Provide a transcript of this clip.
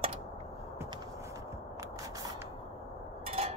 (no speech)